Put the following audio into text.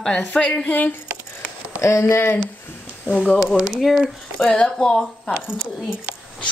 By the fighter tank, and then we'll go over here. Oh yeah, that wall got completely.